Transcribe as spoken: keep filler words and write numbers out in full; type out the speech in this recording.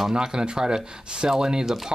I'm not gonna try to sell any of the parts.